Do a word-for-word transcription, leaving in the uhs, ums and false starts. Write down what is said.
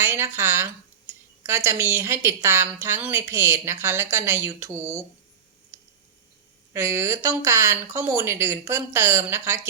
นะคะ ก็จะมีให้ติดตามทั้งในเพจนะคะ และก็ใน YouTube หรือต้องการข้อมูลอื่นๆเพิ่มเติมนะคะ